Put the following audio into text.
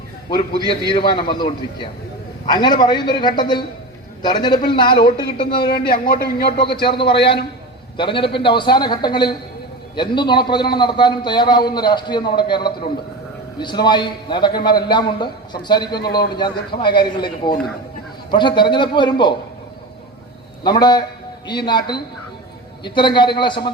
ഒരു പുതിയ തീരുമാനം വന്നുകൊണ്ടിരിക്കുകയാണ്. അങ്ങനെ പറയുന്നൊരു ഘട്ടത്തിൽ തെരഞ്ഞെടുപ്പിൽ 4 വോട്ട് കിട്ടുന്നതിന് വേണ്ടി അങ്ങോട്ടും ഇങ്ങോട്ടും ഒക്കെ ചേർന്ന് പറയാനും തെരഞ്ഞെടുപ്പിന്റെ അവസാന ഘട്ടങ്ങളിൽ എന്ത് നുണപ്രചരണം നടത്താനും തയ്യാറാവുന്ന രാഷ്ട്രീയം നമ്മുടെ കേരളത്തിലുണ്ട്. വിശദമായി നേതാക്കന്മാരെല്ലാം ഉണ്ട്, സംസാരിക്കുമെന്നുള്ളതുകൊണ്ട് ഞാൻ ദീർഘമായ കാര്യങ്ങളിലേക്ക് പോകുന്നില്ല. പക്ഷെ തെരഞ്ഞെടുപ്പ് വരുമ്പോൾ നമ്മുടെ ഈ നാട്ടിൽ ഇത്തരം കാര്യങ്ങളെ സംബന്ധിച്ച്.